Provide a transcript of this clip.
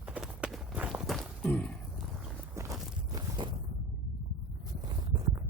(no speech)